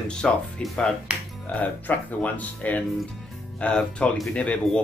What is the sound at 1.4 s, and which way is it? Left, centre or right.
Speech, left.